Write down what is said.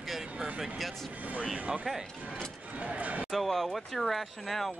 Getting perfect gets for you. Okay. So what's your rationale?